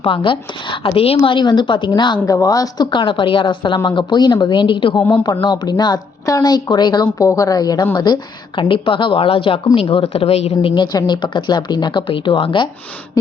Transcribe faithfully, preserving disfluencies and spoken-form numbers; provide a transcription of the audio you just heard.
இருப்பாங்க. அதே மாதிரி வந்து பார்த்திங்கன்னா அங்கே வாஸ்துக்கான பரிகார ஸ்தலம், அங்கே போய் நம்ம வேண்டிக்கிட்டு ஹோமம் பண்ணோம் அப்படின்னா அத்தனை குறைகளும் போகிற இடம் அது. கண்டிப்பாக வாலாஜாக்கும் நீங்கள் ஒரு தடவை இருந்தீங்க சென்னை பக்கத்தில் அப்படின்னாக்கா போயிட்டு வாங்க.